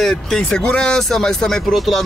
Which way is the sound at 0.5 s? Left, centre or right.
Left.